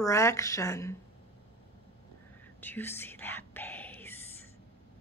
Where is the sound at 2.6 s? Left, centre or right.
Centre.